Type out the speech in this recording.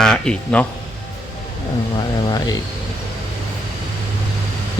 อีกเนาะ มาอีก